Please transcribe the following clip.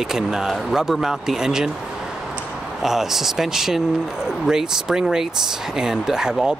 They can rubber mount the engine. Suspension rates, spring rates, and have all